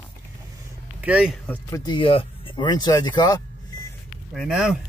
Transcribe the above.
Okay, let's put the, we're inside the car right now.